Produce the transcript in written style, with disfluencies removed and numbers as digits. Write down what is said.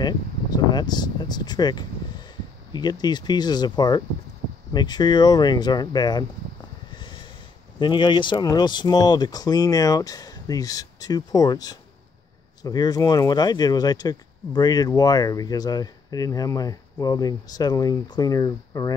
Okay, so that's a trick. You get these pieces apart. Make sure your O-rings aren't bad. Then you got to get something real small to clean out these two ports. So here's one, and what I did was I took braided wire because I didn't have my welding acetylene cleaner around.